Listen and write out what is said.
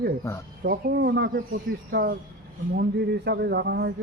হ্যাঁ। তখন ওনাকে প্রতিষ্ঠা মন্দির হিসাবে দেখানো হয়েছে।